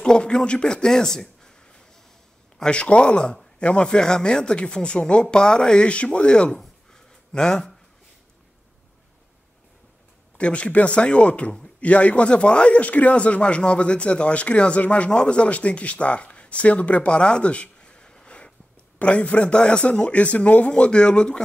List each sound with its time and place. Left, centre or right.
0.0 s a man's voice: centre
6.5 s a sound: centre
10.3 s speech: left